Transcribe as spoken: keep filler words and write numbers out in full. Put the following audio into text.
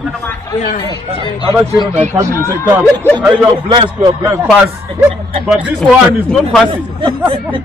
Yeah. Other children are coming and say, "Come, you are blessed, you are blessed, pass." But this one is not passing.